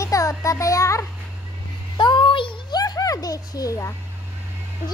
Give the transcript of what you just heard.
तो होता था यार। तो यहाँ देखिएगा।